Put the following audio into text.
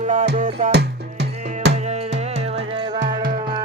देता. जय देव जय देव जय बाळू.